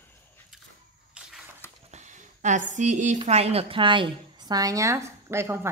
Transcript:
À, she is flying a kite. Sai nhá. Đây không phải.